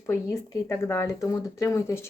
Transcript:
Поїздки і так далі. Тому дотримуйтесь.